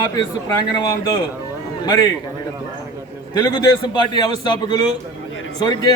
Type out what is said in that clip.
Office ప్రాంగణం మరి Telugu Desam party వ్యవస్థాపకులు స్వర్గీయ.